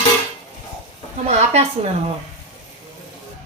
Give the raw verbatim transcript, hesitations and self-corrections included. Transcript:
అమ్మ ఆపేస్తున్నానమ్మా.